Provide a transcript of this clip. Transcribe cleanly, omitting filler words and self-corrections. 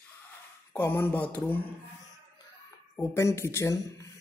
Common bathroom, open kitchen.